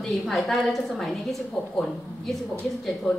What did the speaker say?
ตรีภายใต้รัชสมัยใน26 คน 26 27 คน